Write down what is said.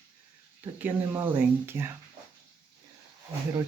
Таке немаленьке. Огірочки.